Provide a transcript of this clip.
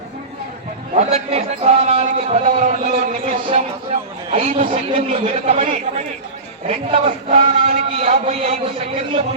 మొదటి స్థానానికి 10వ రౌండ్లో నిమిషం 5 సెకండ్లు వెనుకబడి రెండవ స్థానానికి 55 సెకండ్లు.